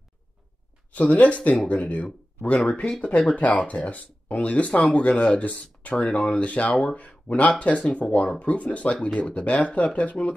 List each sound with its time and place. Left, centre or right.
0.9 s speech: left